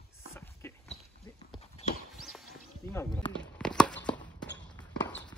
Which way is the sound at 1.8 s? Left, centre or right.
Centre.